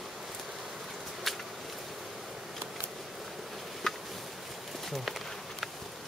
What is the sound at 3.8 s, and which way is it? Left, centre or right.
Insect, centre.